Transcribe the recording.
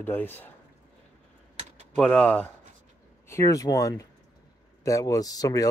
Dice. But here's one that was somebody